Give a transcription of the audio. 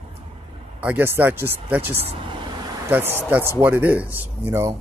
I guess that's what it is, you know.